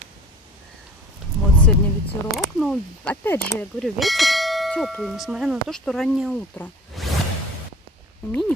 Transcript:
Вот сегодня ветерок, но опять же, я говорю, ветер теплый, несмотря на то, что раннее утро. И мне не